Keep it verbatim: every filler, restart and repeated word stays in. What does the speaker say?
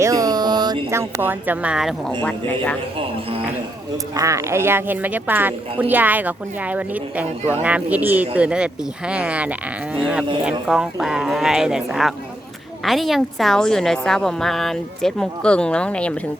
เดี๋ยวจ้างฟ้อนจะมาหัววัดนะจ๊ะ อ่าอยากเห็นบรรยากาศคุณยายกับคุณยายวันนี้แต่งตัวงามพิดีตื่นตั้งแต่ตีห้านะอ่าแผนกล้องไปนะจ๊ะ อันนี้ยังเจ้าอยู่นะจ๊ะประมาณเจ็ดโมงครึ่งแล้วมั้งเนี่ยยังไม่ถึง